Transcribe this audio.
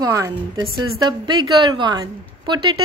One. This is the bigger one. Put it